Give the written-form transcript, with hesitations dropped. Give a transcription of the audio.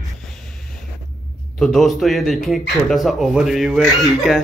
तो दोस्तों ये देखें एक छोटा सा ओवरव्यू है, ठीक है।